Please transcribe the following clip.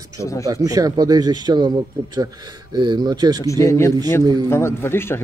Z przodu. Tak, musiałem podejrzeć ściągą, bo kurczę, no ciężki dzień Znaczy nie, mieliśmy. Nie, 20.